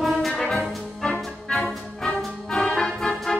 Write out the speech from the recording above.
(no speech)